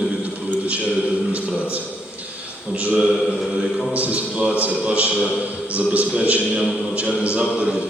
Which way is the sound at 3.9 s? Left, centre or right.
Right.